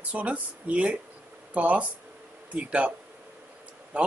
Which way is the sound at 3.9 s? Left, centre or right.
Right.